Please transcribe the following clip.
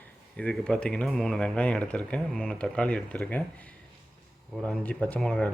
இதுக்கு பார்த்திங்கன்னா 3 வெங்காயம் எடுத்திருக்கேன், 3 தக்காளி எடுத்திருக்கேன், ஒரு 5 பச்சை மிளகாய்.